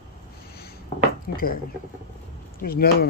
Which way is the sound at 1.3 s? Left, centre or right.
Left.